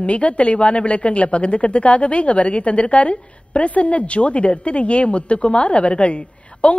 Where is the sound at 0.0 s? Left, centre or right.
Left.